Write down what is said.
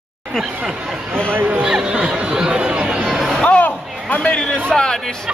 Oh my God. Oh, I made it inside this.